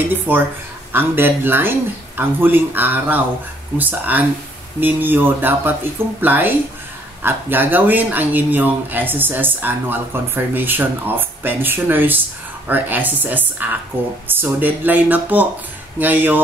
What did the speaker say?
24 ang deadline, ang huling araw kung saan ninyo dapat i-comply at gagawin ang inyong SSS Annual Confirmation of Pensioners or SSS ACOP. So deadline na po ngayon.